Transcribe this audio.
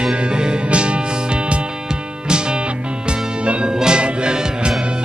Want what they have.